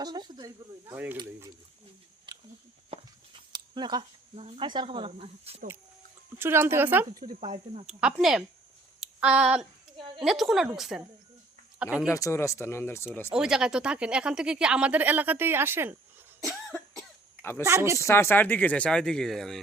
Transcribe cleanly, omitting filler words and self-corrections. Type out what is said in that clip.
এগুলো এগুলো। না, খাইছে আর খাবো না। চুরি আনতে গেছে। আপনি নেত্রকোনা ঢুকছেন? নান্দার চৌরাস্তা, নান্দার চৌরাস্তা। ওই জায়গায় তো থাকেন, এখান থেকে কি আমাদের এলাকাতেই আসেন? আপনার চারদিকে যায়, চারিদিকে যাই আমি।